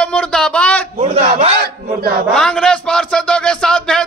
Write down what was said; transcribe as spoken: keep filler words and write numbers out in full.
मुर्दाबाद मुर्दाबाद मुर्दाबाद। कांग्रेस पार्षदों के साथ भेद।